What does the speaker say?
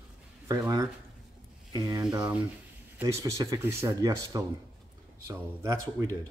Freightliner, and they specifically said yes, fill them. So that's what we did.